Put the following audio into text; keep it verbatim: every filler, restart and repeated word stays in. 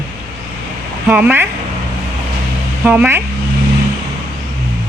หอมไหม หอมไหม